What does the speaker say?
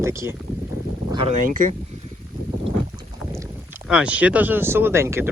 Такі гарненькі. А, ще навіть солоденькі.